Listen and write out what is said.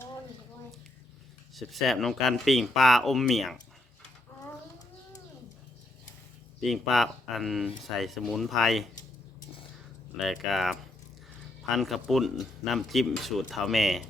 แซ่บๆ นำกัน ปิ้งปลาอมเมี่ยง ปิ้งปลาอันใส่สมุนไพร แล้วก็พันข้าวปุ้น น้ำจิ้มสูตรเฒ่าแม่